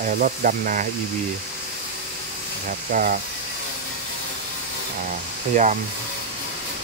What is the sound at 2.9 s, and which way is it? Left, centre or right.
Speech, right.